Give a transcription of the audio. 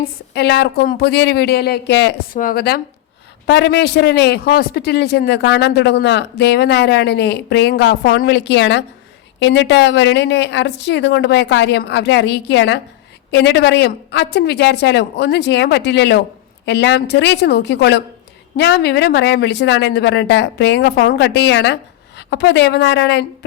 എല്ലാവർക്കും പുതിയൊരു വീഡിയോയിലേക്ക് സ്വാഗതം. പരമേശ്വരനെ ഹോസ്പിറ്റലിൽ ചെന്ന് കാണാൻ തുടങ്ങുന്ന ദേവനാരായണനെ പ്രിയങ്ക ഫോൺ വിളിക്കുകയാണ്. എന്നിട്ട് വരുണിനെ അറസ്റ്റ് ചെയ്ത് കൊണ്ടുപോയ കാര്യം അവരെ അറിയിക്കുകയാണ്. എന്നിട്ട് പറയും, അച്ഛൻ വിചാരിച്ചാലും ഒന്നും ചെയ്യാൻ പറ്റില്ലല്ലോ, എല്ലാം ചെറിയച്ഛൻ നോക്കിക്കോളും, ഞാൻ വിവരം പറയാൻ വിളിച്ചതാണ് എന്ന് പറഞ്ഞിട്ട് പ്രിയങ്ക ഫോൺ കട്ട് ചെയ്യുകയാണ്. അപ്പോൾ ദേവനാരായണൻ